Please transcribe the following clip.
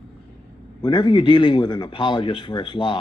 Whenever you're dealing with an apologist for Islam,